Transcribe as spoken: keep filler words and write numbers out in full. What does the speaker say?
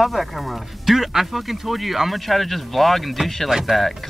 Have that camera. Dude, I fucking told you I'm gonna try to just vlog and do shit like that.